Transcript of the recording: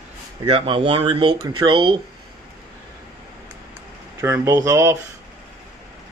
I got my one remote control. Turn both off.